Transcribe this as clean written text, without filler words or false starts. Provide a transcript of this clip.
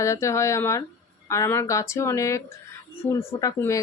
সাজাতে হয় আমার। আর আমার গাছে অনেক ফুল ফোটা কমে।